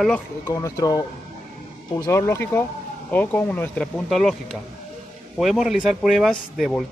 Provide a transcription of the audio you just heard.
Con nuestro pulsador lógico o con nuestra punta lógica. Podemos realizar pruebas de voltaje.